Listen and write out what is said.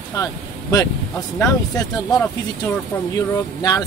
Time. But as now it says a lot of visitors from Europe, United